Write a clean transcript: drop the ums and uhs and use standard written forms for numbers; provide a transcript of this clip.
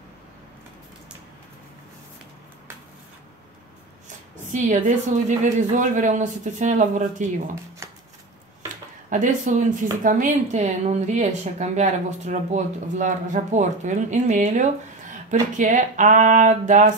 Sì, adesso lui deve risolvere una situazione lavorativa. Adesso lui fisicamente non riesce a cambiare il vostro rapporto in meglio, perché ha da